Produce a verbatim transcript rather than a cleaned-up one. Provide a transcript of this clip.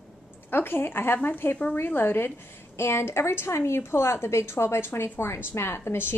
Okay, I have my paper reloaded, and every time you pull out the big twelve by twenty-four inch mat, the machine